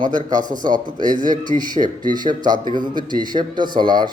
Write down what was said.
আমাদের কাজ হচ্ছে, অর্থাৎ এই যে টি শেপ চারদিকে যদি টি শেপটা চলে।